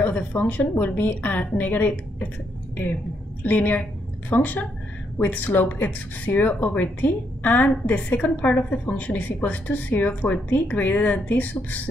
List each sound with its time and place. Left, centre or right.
0.0 s speech: centre
3.4 s speech: left